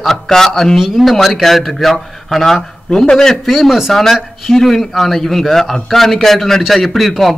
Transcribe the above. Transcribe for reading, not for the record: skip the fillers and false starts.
அக்கா, அண்ணி இந்த மாதிரி கேரக்டருக்கு தான். ஆனால் ரொம்பவே ஃபேமஸான ஹீரோயின் ஆன இவங்க அக்கா அண்ணி கேரக்டர் நடித்தா எப்படி இருக்கும்?